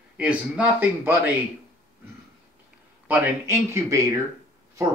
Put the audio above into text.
Is nothing but an incubator for